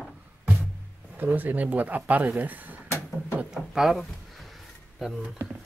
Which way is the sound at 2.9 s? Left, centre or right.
Left.